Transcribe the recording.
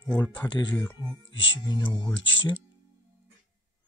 5월 8일이고 22년 5월 7일?